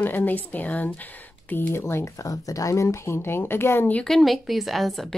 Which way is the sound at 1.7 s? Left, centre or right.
Left.